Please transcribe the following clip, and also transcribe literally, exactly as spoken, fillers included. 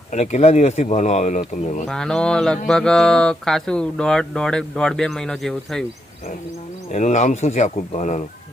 અને કેટલા દિવસથી ભાનો આવેલો હતો મહેમાન? ભાનો લગભગ ખાસું દોઢ દોઢ દોઢ બે મહિનો જેવું થયું. એનું નામ શું છે આખું ભાનાનું?